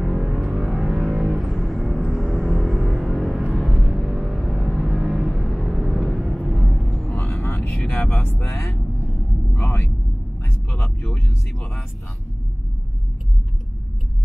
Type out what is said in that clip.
Right, and that should have us there. Right, let's pull up George and see what that's done.